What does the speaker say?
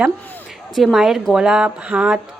যে মায়ের গলা, হাত।